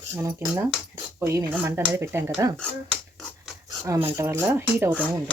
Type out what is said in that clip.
మనం కింద పొయ్యి మీద మంట అనేది పెట్టాం కదా, ఆ మంట వల్ల హీట్ అవుతూ ఉంటుంది.